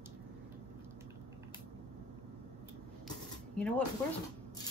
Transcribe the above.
You know what? Where's...